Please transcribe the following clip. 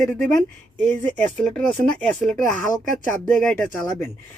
ছেড়ে দেবেন। এই যে অ্যাক্সেলেটর আছে না, অ্যাক্সেলেটর হালকা চাপ দিয়ে গাড়িটা চালাবেন।